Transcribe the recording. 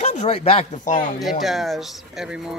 Comes right back the following morning. It does, every morning.